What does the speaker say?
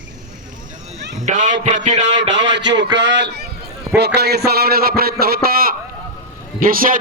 डाव प्रतिडाव, डावाची उकल. पोकळ चालवण्याचा प्रयत्न होता. दिशा.